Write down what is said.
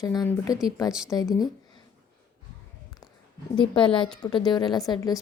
ಅಂದ್ಬಿಟ್ಟು ದೀಪ ಹಚ್ತಾಯಿದ್ದೀನಿ. ದೀಪ ಎಲ್ಲ ಹಚ್ಬಿಟ್ಟು ದೇವರೆಲ್ಲ.